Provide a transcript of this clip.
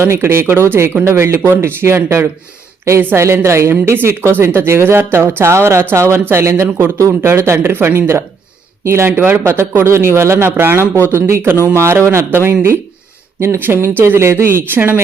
ఇక్కడ ఏ గొడవ చేయకుండా వెళ్ళిపోని రిషి అంటాడు. ఏ శైలేంద్ర, ఎండీ సీట్ కోసం ఇంత దిగజారుతావా? చావరా చావు అని శైలేంద్రను కొడుతూ ఉంటాడు తండ్రి ఫణీంద్ర. నీలాంటి వాడు బతకూడదు, నీ వల్ల నా ప్రాణం పోతుంది, ఇక నువ్వు మారవని అర్థమైంది, నిన్ను క్షమించేది లేదు, ఈ క్షణమే.